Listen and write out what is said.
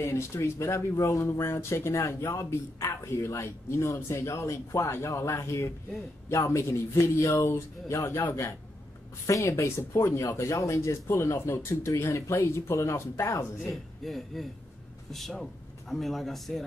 In the streets, but I be rolling around checking out, and y'all be out here, like, you know what I'm saying? Y'all ain't quiet. Y'all out here. Yeah. Y'all making these videos. Yeah. Y'all got fan base supporting y'all, because y'all ain't just pulling off no 200-300 plays. You pulling off some thousands here. Yeah, for sure. I mean, like I said,